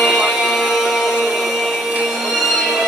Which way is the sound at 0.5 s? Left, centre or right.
Centre.